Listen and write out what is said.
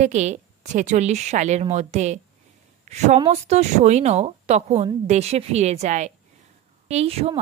থেকে 46 সালের মধ্যে। সমস্ত সৈন্য তখন দেশে ফিরে যায়। এই সময়।